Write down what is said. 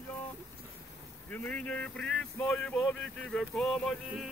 И ныне и присно, и во веки веков. Аминь.